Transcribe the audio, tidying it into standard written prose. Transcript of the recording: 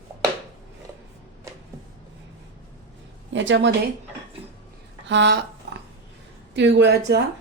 याच्यामध्ये हा तिळगुळाचा.